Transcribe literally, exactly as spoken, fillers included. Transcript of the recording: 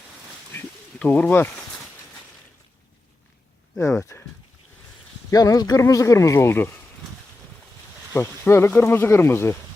Tuğur var. Evet. Yalnız kırmızı kırmızı oldu. Bak böyle kırmızı kırmızı.